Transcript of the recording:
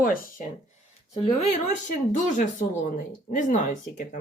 Розчин. Сольовий розчин дуже солоний. Не знаю, скільки там.